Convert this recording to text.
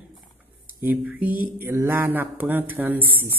Epi la n ap pran 36.